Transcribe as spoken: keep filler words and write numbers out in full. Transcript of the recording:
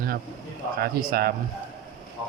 นะครับ ขาที่สาม